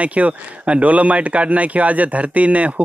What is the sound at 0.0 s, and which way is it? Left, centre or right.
Speech, right.